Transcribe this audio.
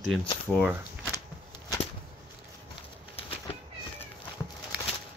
Corinthians 4.